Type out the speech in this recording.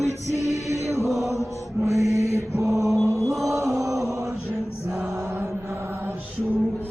Тіло ми положим за нашу.